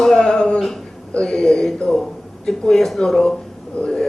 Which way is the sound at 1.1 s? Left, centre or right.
Centre.